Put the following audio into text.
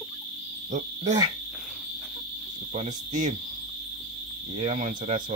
Look there. Look on the steam. Yeah, man, so that's how.